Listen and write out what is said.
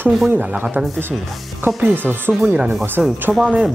충분히 날아갔다는 뜻입니다. 커피에서 수분이라는 것은 초반에